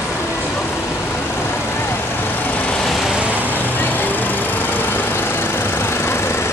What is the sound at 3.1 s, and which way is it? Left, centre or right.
Vehicle, right.